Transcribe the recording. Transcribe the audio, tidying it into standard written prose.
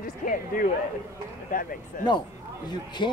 Just can't do it, if that makes sense. No, you can't.